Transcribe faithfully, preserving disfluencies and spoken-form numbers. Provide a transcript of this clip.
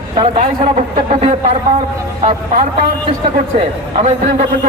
তারা দায় সারা বক্তব্য দিয়ে পার পার পার পাওয়ার চেষ্টা করছে। আমরা ইন্টারিম গভর্নমেন্ট।